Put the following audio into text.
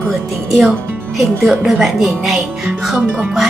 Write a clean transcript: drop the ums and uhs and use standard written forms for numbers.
Của tình yêu. Hình tượng đôi bạn nhảy này không có quá.